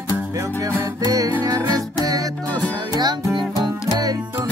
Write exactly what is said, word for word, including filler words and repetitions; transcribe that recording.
Veo que me tenía respeto, sabían que con pleito.